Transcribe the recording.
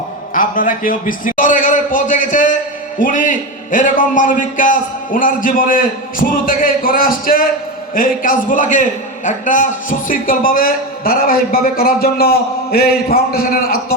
আপনারা কেউ বিশৃঙ্খলা ঘরে ঘরে পৌঁছে গেছে। উনি এরকম মানবিক কাজ ওনার জীবনে শুরু থেকেই করে আসছে। এই কাজগুলোকে একটা সুশৃঙ্খলভাবে ধারাবাহিকভাবে করার জন্য এই ফাউন্ডেশনের আত্ম।